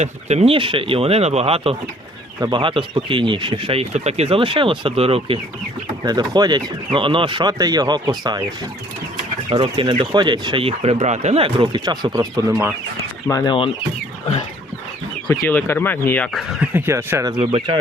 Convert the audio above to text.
Темніше і вони набагато, набагато спокійніші. Ще їх тут так і залишилося, до руки не доходять. Ну, що ти його кусаєш? Руки не доходять, ще їх прибрати. Ну, як руки, часу просто нема. У мене он хотіли кармек ніяк. Я ще раз вибачаю.